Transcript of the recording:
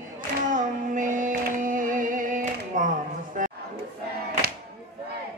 शाम में इमाम हुसैन।